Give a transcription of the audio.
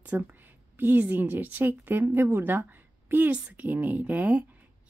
Bir zincir çektim ve burada bir sık iğne ile.